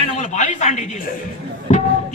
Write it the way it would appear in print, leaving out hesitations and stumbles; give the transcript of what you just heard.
मला 22 अंडे दिले.